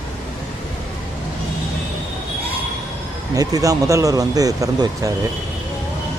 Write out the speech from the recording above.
நேற்று தான் முதல்வர் வந்து திறந்து வச்சார்.